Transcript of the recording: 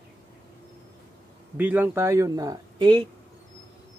Bilang tayo na 8,